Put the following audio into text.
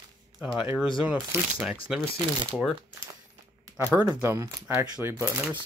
Arizona fruit snacks. Never seen them before. I heard of them, actually, but I've never seen.